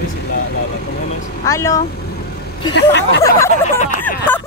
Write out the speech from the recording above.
¿Cómo se llama eso? Aló.